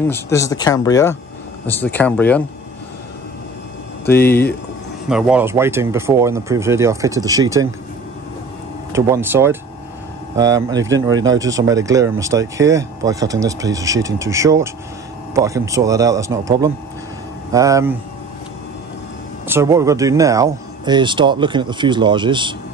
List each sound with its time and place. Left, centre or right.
0.0 s speech: centre
4.2 s speech: left
5.0 s speech: centre
8.9 s speech: centre
19.4 s speech: centre